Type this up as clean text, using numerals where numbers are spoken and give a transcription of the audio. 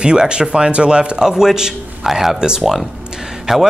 Few extra fines are left, of which I have this one. However,